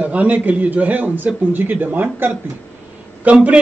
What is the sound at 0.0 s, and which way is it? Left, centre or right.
A man's voice, right.